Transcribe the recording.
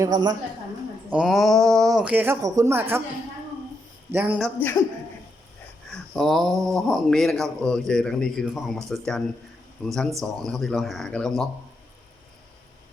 ครับนะ อ๋อ โอเคครับขอบคุณมากครับ ยังครับยัง อ๋อห้องนี้นะครับโอเคแล้วนี่คือห้องมหัศจรรย์ของชั้นสองนะครับที่เราหากันครับเนาะ